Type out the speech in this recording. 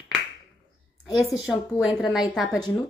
Esse shampoo entra na etapa de